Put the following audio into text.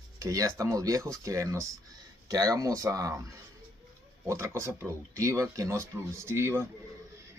Que ya estamos viejos, que hagamos otra cosa productiva, que no es productiva.